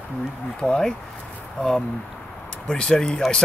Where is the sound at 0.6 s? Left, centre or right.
Centre.